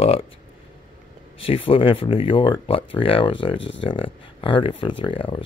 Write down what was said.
Fuck. She flew in from New York, like 3 hours there, just doing that. I heard it for 3 hours.